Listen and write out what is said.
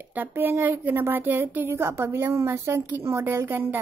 Tapi anda kena berhati-hati juga apabila memasang kit model Gundam.